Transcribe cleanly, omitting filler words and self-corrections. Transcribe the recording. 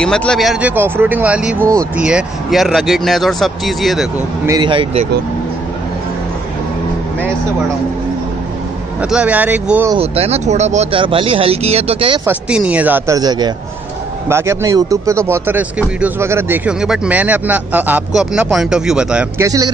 मतलब यार जो एक ऑफ रोडिंग वाली वो होती है यार, रगेडनेस और सब चीज़, ये देखो मेरी हाइट देखो, मैं इससे बड़ा हूँ। मतलब यार एक वो होता है ना थोड़ा बहुत यार, भली हल्की है तो क्या ये फंसती नहीं है ज़्यादातर जगह। बाकी अपने यूट्यूब पे तो बहुत सारे इसके वीडियोस वगैरह देखे होंगे, बट मैंने अपना आपको अपना point of view बताया। कैसी लग रही?